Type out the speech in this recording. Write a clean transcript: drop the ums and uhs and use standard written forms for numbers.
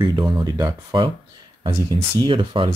Pre-downloaded that file. As you can see here, the file is